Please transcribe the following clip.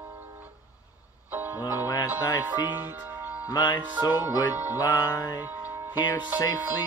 Low at thy feet my soul would lie, here safely.